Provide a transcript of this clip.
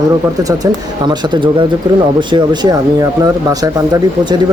সংগ্রহ করতে চাচ্ছেন আমার সাথে যোগাযোগ করুন। অবশ্যই অবশ্যই আমি আপনার বাসায় পাঞ্জাবি পৌঁছে দিব।